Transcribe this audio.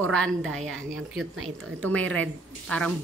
Oranda, yan. Yung cute na ito. Ito may red, parang